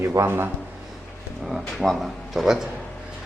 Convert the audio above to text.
Ванна, туалет.